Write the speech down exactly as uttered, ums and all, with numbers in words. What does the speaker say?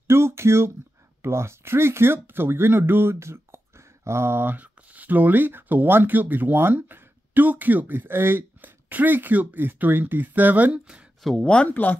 two cube plus three cube. So we're going to do it uh, slowly. So one cube is one, two cube is eight, three cube is twenty-seven. So one plus